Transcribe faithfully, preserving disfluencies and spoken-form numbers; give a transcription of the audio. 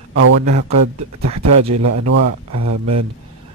أو أنها قد تحتاج إلى أنواع من.